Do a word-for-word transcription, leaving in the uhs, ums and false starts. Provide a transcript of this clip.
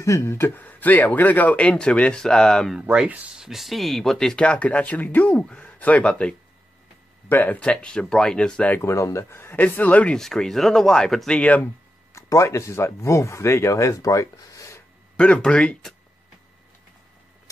So yeah, we're gonna go into this um, race to see what this car can actually do. Sorry about the bit of texture brightness there going on there. It's the loading screens. I don't know why, but the um, brightness is like, whoa, there you go, here's bright. Bit of bright.